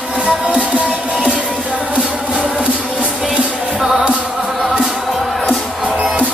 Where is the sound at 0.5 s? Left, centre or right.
Right.